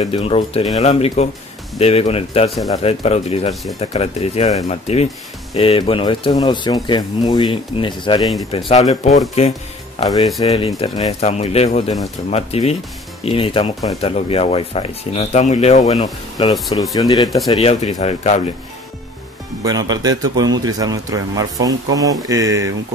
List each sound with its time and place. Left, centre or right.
0.0 s speech: centre
19.6 s a man's voice: centre